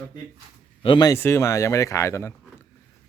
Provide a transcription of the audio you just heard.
เออไม่ซื้อมายังไม่ได้ขายตอนนั้น